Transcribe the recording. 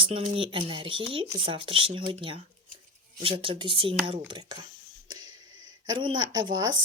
Основні енергії завтрашнього дня. Вже традиційна рубрика. Руна Евас.